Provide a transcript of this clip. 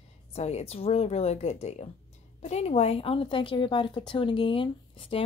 So it's really, really a good deal. But anyway, I want to thank everybody for tuning in. Stand